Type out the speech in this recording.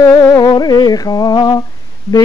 אורך.